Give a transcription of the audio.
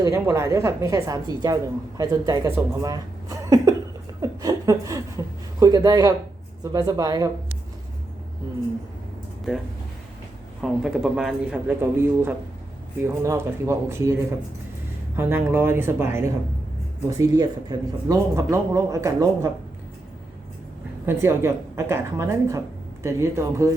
ยังบ่หลายเด้อครับ มีแค่สามสี่เจ้าหนึ่ง ใครสนใจก็ส่งเข้ามา คุยกันได้ครับ สบายๆ ครับ เด้อ ห้องเพิ่นก็ประมาณนี้ครับ แล้วก็วิวครับ วิวข้างนอกก็ถือว่าโอเคเลยครับ เฮานั่งรอนี่สบายเลยครับ บ่ซีเรียสครับ แถวนี้ครับ โล่งครับ โล่ง โล่ง อากาศโล่งครับ เพิ่นสิออกจากอากาศเข้ามานั่นครับ แต่อยู่ในตัวอำเภอ